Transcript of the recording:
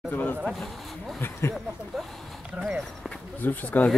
Zrób wszystko na.